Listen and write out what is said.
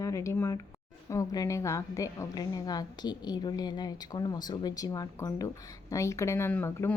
Ready ಮಾಡಿ ಒಗ್ಗರಣೆಗೆ ಹಾಕಿದೆ. ಒಗ್ಗರಣೆಗೆ ಹಾಕಿ ಈರುಳ್ಳಿ ಎಲ್ಲ ಹೆಚ್ಕೊಂಡು ಮೊಸರು ಬಜ್ಜಿ ಮಾಡಿಕೊಂಡು, ಈ ಕಡೆ ನನ್ನ ಮಗಳು.